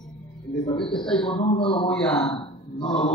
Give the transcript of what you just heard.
El Departamento de Estado dijo, no, no lo voy a.